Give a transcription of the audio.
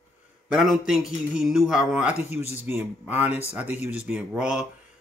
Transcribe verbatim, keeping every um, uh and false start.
But I don't think he, he knew how wrong. I think he was just being honest. I think he was just being raw.